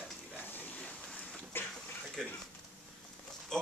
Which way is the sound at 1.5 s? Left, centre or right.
Left.